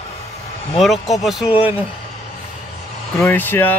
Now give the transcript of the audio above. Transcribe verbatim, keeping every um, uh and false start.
मोरोक्कोपासून Croatia.